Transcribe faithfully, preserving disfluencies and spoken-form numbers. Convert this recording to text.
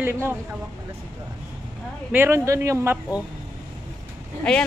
Mo. May hawak pala si Joanne. Meron doon yung map, oh. Ayan.